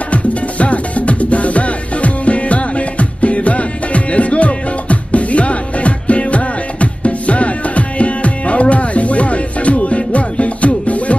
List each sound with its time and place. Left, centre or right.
0.1 s music: left